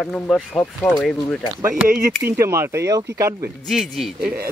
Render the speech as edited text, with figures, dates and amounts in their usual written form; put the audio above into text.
নম্বর সব সহ এই বুলেট আছে। ভাই এই যে তিনটে মালটা, এও কি কাটবেন? জি জি।